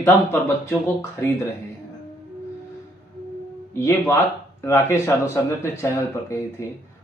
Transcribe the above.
दम पर बच्चों को खरीद रहे हैं। ये बात राकेश यादव सर ने अपने चैनल पर कही थी।